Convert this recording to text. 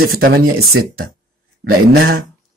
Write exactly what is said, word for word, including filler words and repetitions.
في تمانية الستة، لأنها.